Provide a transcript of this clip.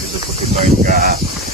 Poquito.